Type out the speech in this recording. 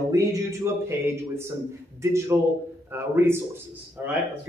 Lead you to a page with some digital resources. All right, let's go.